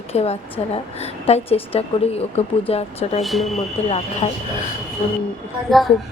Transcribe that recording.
বাচ্চারা, তাই চেষ্টা করি ওকে পূজা অর্চনা এগুলোর মধ্যে রাখার। খুব।